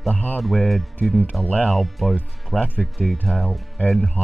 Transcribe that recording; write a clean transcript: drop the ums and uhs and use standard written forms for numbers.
The hardware didn't allow both graphic detail and